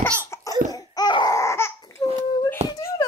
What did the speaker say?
What are you doing?